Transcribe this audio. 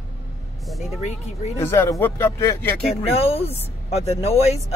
Do I need to read? Keep reading. Is that a whip up there? Yeah, keep reading. The nose or the noise.